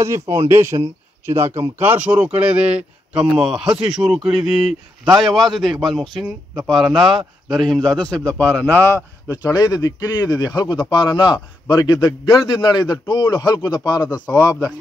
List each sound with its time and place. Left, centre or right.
0.0 s a man's voice: right; by 9.0 s left
9.3 s speech: left
12.4 s speech: left
14.3 s a man's voice: left